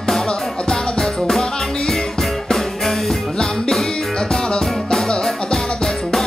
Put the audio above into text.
Dollar, a dollar, that's what I need. Well, I need a dollar, dollar, a dollar, that's what.